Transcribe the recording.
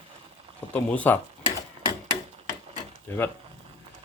ข้าวต้มหมูสับ เดี๋ยวก็